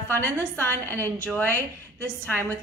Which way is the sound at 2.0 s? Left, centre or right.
Left.